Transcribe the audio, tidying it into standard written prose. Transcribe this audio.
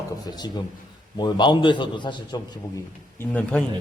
없어요. 지금 뭐 마운드에서도 사실 좀 기복이 있는 편이니까.